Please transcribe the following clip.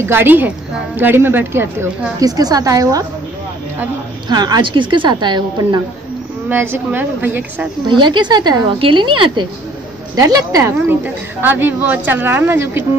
गाड़ी है? हाँ। गाड़ी में बैठ के आते हो? हाँ। किसके साथ आए हो आप? अभी? हाँ, आज किसके साथ आए हो पन्ना? मैजिक में भैया के साथ। भैया के साथ आए हो? अकेले नहीं आते? डर लगता है आपको? नहीं तो अभी वो चल रहा है ना जो किडनी।